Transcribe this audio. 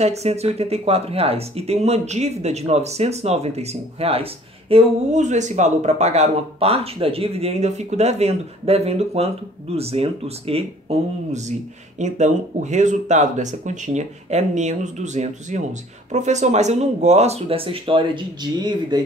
R$ 784 e tenho uma dívida de R$ 995, eu uso esse valor para pagar uma parte da dívida e ainda fico devendo. Devendo quanto? 211. Então, o resultado dessa continha é menos 211. Professor, mas eu não gosto dessa história de dívida e